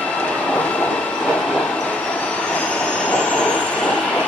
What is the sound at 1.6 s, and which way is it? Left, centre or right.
Train, left.